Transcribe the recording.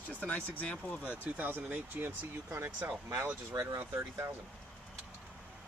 Just a nice example of a 2008 GMC Yukon XL. Mileage is right around 30,000.